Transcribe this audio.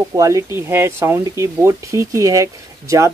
Quality है sound की वो ठीक ही है, ज़्यादा।